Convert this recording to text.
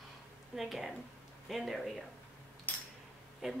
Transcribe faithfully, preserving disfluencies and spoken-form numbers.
And again, and there we go. And